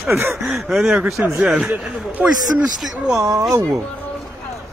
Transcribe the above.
هاني كلشي مزيان. ويسمشتي واو.